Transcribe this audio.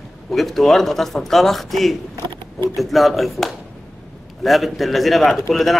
وجبت ورده قلت لها اتفضل أختي، واديت لها الايفون. لا بنت اللذينه بعد كل ده أنا.